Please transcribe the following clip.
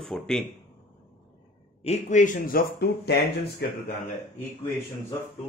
14. Equations of two tangents கேட்டிருக்காங்க. Equations of two